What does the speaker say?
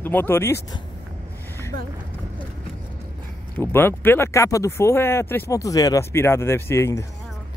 Do motorista. Banco. O banco, pela capa do forro, é 3.0, aspirada deve ser ainda.